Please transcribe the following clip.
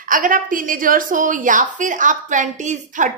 अगर आप टीनेजर्स हो या फिर आप 20s,